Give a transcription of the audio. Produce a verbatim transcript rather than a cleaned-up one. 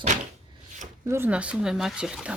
Wzór na sumy macie w